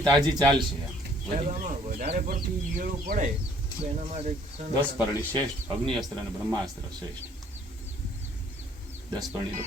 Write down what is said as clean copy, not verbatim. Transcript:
તાજી ચાલશે એમ. સાહેબ, આમાં વધારે પડતી ઈયળો પડે તો એના માટે 10 પર્ણી શ્રેષ્ઠ, અગ્નિ અસ્ત્ર અને બ્રહ્માસ્ત્ર શ્રેષ્ઠ. 10 પર્ણી તો.